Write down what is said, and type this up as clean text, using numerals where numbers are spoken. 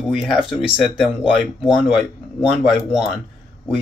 We have to reset them one by one.